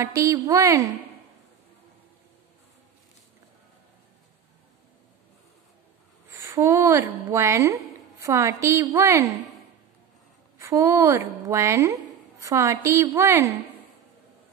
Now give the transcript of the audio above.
41. 4 1 41. 4 1 41.